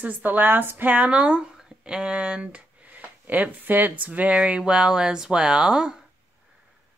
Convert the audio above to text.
This is the last panel, and it fits very well as well.